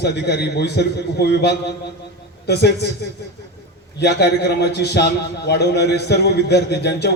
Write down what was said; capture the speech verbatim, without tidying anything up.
अधिकारी, बोईसर उपविभाग, तसेच या कार्यक्रमाची शान वाढवणारे सर्व विद्यार्थी ज्यांच्या.